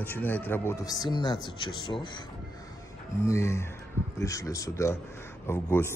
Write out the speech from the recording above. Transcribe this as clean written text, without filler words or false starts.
Начинает работу в 17 часов. Мы пришли сюда в гости.